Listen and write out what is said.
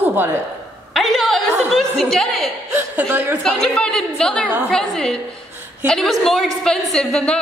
Bought it. I know, I was supposed to get it. I thought you were So I had to find another present. And it was more expensive than that.